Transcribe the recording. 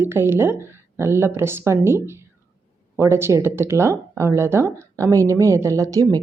கையில் நல்லா ப்ரெஸ் பண்ணி உடச்சி எடுத்துக்கலாம். அவ்வளோதான். நம்ம இனிமேல் இதெல்லாத்தையும்.